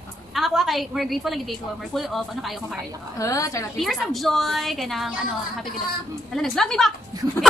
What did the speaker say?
Ang ako kay we're grateful lang gid kay ko, we're full of ano kayo kong heart. Ah, charot. Tears of joy kanang ano, happy gid. Hala, nag-vlog mi ba?